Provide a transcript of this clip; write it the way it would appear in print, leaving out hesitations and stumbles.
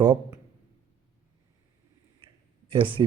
Top. AC.